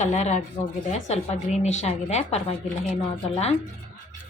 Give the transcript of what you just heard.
Colour ಆಗೋಗಿದೆ, ಸ್ವಲ್ಪ greenish ಆಗಿದೆ, ಪರವಾಗಿಲ್ಲ, ಏನೂ ಆಗೋಲ್ಲ.